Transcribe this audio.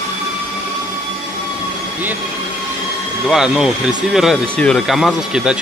И два новых ресивера, ресиверы камазовские, датчик.